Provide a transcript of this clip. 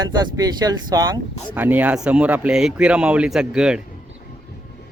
त्यांचा special song आणि हा समोर आपल्या एकविरा माऊलीचा गड.